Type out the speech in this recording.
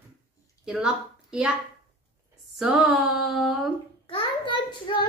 Tilapia. So,